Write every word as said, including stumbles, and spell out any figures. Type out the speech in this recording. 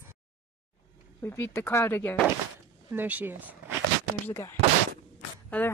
We beat the cloud again. And there she is. There's the guy. Other.